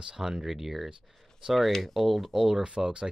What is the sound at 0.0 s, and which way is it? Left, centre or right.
Speech, right.